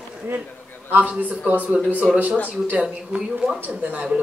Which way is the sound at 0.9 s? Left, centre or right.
Right.